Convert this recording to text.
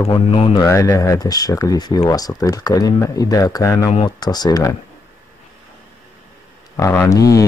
النون على هذا الشكل في وسط الكلمة إذا كان متصلا. رنين.